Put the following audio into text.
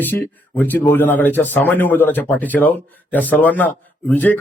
वंचित बहुजन आघाडीच्या सामान्य उमेदवाराच्या पाठीशी राहून त्या सर्वांना विजय.